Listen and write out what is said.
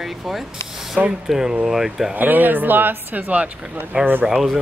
4th? Something like that. I don't really remember. He has lost his watch privileges. I remember I was in